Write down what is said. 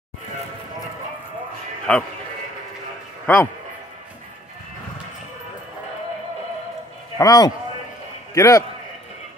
Oh. Come on. Come on. Get up.